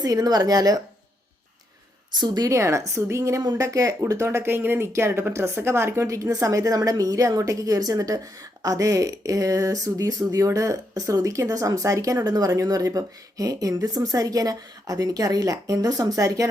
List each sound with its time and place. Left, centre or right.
0.0 s speech: right
2.1 s speech: right
2.5 s a woman's voice: right
12.2 s speech: right